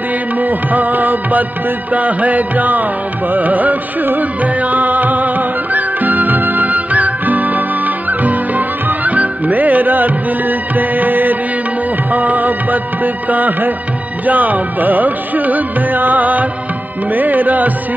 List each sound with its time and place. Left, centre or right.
0.4 s music: right